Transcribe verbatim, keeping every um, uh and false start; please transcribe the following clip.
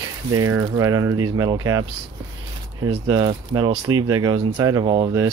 They're right under these metal caps. Here's the metal sleeve that goes inside of all of this.